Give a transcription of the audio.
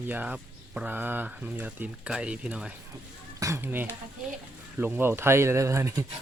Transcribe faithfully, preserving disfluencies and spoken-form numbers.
ยาปลา น้ำยาตีนไก่พี่น้อย นี่ ลงเว่าไทยเลยได้ป่ะนี่